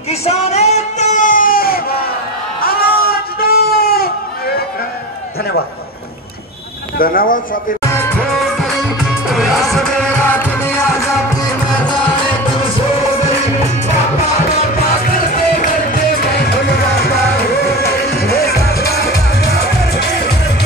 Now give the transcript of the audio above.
किसान एकता, आवाज दो। धन्यवाद। धन्यवाद साथी।